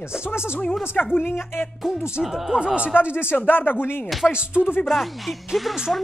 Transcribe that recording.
São nessas ranhuras que a agulhinha é conduzida. Com a velocidade desse andar da agulhinha, faz tudo vibrar e que transforma